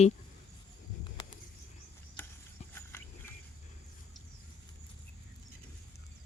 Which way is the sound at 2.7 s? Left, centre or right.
Centre.